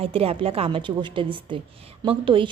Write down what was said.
काहीतरी आपल्या कामाची गोष्ट दिसतोय. मग तोही.